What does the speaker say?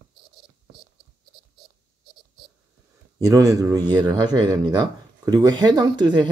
이런 애들로 이해를 하셔야 됩니다. 그리고 해당 뜻에.